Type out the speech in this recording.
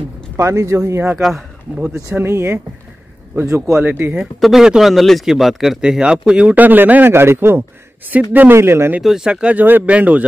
पानी जो है यहाँ का बहुत अच्छा नहीं है, वो जो क्वालिटी है। तो भैया थोड़ा नॉलेज की बात करते हैं। आपको यू टर्न लेना है ना गाड़ी को, सीधे नहीं लेना, नहीं तो चक्का जो है बेंड हो जाता।